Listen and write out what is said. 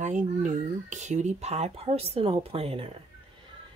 New Cutie Pie Personal Planner.